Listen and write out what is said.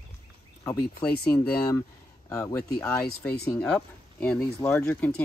I'll be placing them with the eyes facing up, and these larger containers.